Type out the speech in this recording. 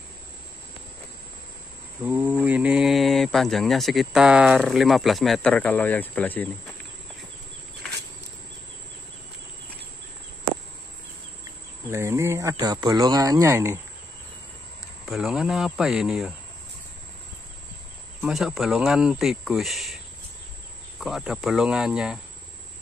Ini panjangnya sekitar 15 meter kalau yang sebelah sini. Nah, ini ada bolongannya ini. Bolongan apa ya ini ya? Masa bolongan tikus? Kok ada bolongannya?